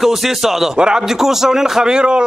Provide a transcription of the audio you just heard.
Uu sii socdo. War Cabdikuusow, nin khabiiroo.